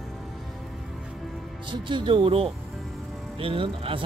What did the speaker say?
실질적으로 얘는